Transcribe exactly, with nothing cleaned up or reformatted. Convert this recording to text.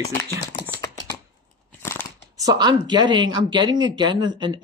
So I'm getting, I'm getting again an